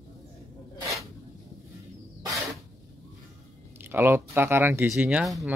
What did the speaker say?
Kalau takaran gizinya